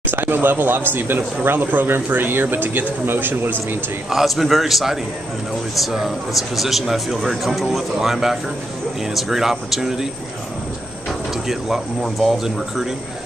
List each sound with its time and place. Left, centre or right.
0.0 s speech: right
4.1 s speech: centre
11.4 s speech: centre